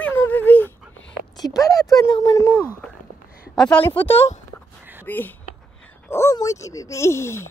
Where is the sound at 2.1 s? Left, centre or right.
Left.